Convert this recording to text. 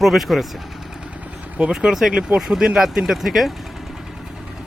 প্রবেশ করেছে। এগুলি পরশু দিন রাত 3টা থেকে।